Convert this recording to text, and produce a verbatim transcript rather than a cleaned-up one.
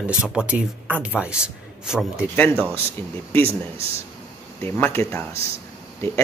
And the supportive advice from the vendors in the business, the marketers, the.